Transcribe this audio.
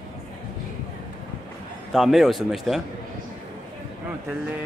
Tameo se numește, a? Nu, tele.